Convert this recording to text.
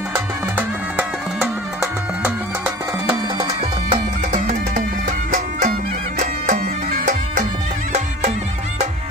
(no speech)